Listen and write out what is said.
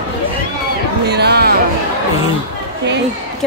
Mira. ¿Qué?